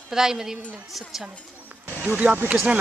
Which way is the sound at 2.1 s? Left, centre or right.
Right.